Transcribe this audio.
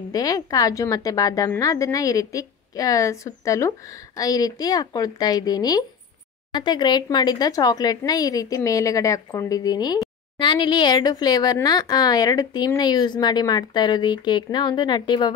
ಕಾಜು ಮತ್ತು ಬಾದಾಮನ್ನ ಅದನ್ನು ಈ ರೀತಿ ಸುತ್ತಲೂ ಈ ರೀತಿ ಹಾಕ್ಕೊಳ್ತಾ ಇದ್ದೀನಿ. ಮತ್ತು ಗ್ರೇಟ್ ಮಾಡಿದ್ದ ಚಾಕ್ಲೇಟ್ನ ಈ ರೀತಿ ಮೇಲೆಗಡೆ ಹಾಕ್ಕೊಂಡಿದ್ದೀನಿ. ನಾನಿಲ್ಲಿ ಎರಡು ಫ್ಲೇವರ್ನ ಎರಡು ಥೀಮ್ನ ಯೂಸ್ ಮಾಡಿ ಮಾಡ್ತಾ ಇರೋದು ಈ ಕೇಕ್ನ. ಒಂದು ನಟ್ಟಿ.